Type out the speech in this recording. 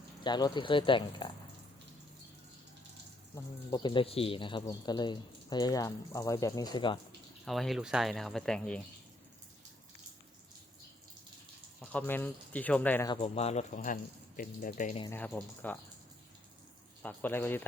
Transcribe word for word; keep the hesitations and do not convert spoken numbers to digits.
จากรถที่เคยแต่งกะ มันบ่เป็นตะขี่นะครับผมก็เลยพยายามเอาไว้แบบนี้ซะก่อน เอาไว้ให้ลูกไส้นะครับไปแต่งเอง มาคอมเมนต์ที่ชมได้นะครับผมว่ารถของท่านเป็นแบบใดเนี่ยนะครับผมก็ ฝากกดไลค์กดติดตาม